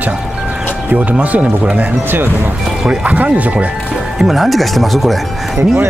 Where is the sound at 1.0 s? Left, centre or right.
Right.